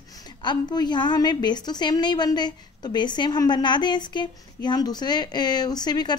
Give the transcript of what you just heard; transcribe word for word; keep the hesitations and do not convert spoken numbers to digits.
अब यहाँ हमें बेस तो सेम नहीं बन रहे, तो बेस सेम हम बना दें इसके, या हम दूसरे उससे भी कर।